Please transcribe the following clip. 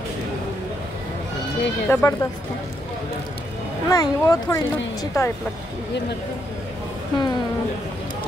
ज़बरदस्त है। नहीं, वो थोड़ी लुच्ची टाइप लगती है। ये।